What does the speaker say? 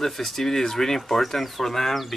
The festivity is really important for them.